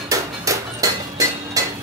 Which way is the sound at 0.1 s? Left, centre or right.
Right.